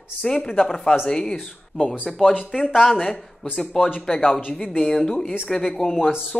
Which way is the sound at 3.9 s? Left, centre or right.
Centre.